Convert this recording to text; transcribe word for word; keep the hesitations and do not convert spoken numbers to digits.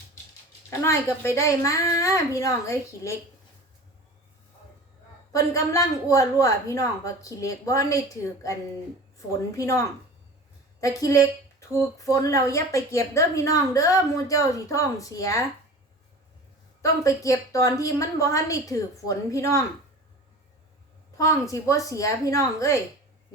ก็น้อยก็ไปได้มาพี่น้องเอ้ยขี้เหล็ก เพิ่นกำลังอ้วรั่วพี่น้องว่าขี้เหล็กบ่ทันได้ถืออันฝนพี่น้อง แต่ขี้เหล็กถูกฝนแล้วอย่าไปเก็บเด้อพี่น้องเด้อหมู่เจ้าสิท้องเสีย ต้องไปเก็บตอนที่มันบ่ทันได้ถูกฝนพี่น้อง ท้องสิบ่เสียพี่น้องเอ้ย